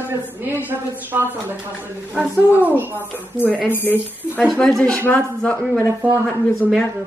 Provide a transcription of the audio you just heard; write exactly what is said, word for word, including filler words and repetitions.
Jetzt, nee, ich habe jetzt schwarz an der Kasse gefunden. Ach so. Cool, endlich. Weil ich wollte schwarze Socken, weil davor hatten wir so mehrere.